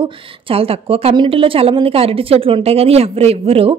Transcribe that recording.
చాలా తక్కువ. కమ్యూనిటీలో చాలామందికి అరటి చెట్లు ఉంటాయి కానీ ఎవరు ఇవ్వరు.